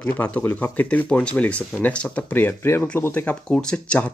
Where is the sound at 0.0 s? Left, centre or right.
Centre.